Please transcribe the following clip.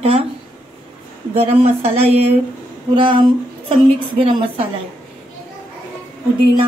गरम मसाला, ये पूरा सब मिक्स गरम मसाला है। पुदीना।